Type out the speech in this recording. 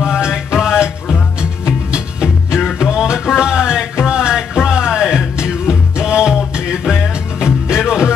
Cry, cry, cry. You're gonna cry, cry, cry, and you want me then. It'll hurt.